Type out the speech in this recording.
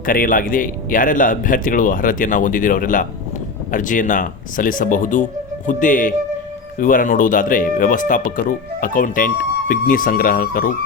ಕರೆಯಲಾಗಿದೆ. ಯಾರೆಲ್ಲ ಅಭ್ಯರ್ಥಿಗಳು ಅರ್ಹತೆಯನ್ನು ಹೊಂದಿದ್ದೀರೋ ಅವರೆಲ್ಲ ಅರ್ಜಿಯನ್ನು ಸಲ್ಲಿಸಬಹುದು. ಹುದ್ದೆ ವಿವರ ನೋಡುವುದಾದರೆ, ವ್ಯವಸ್ಥಾಪಕರು, ಅಕೌಂಟೆಂಟ್, ಪಿಗ್ಮಿ ಸಂಗ್ರಾಹಕರು.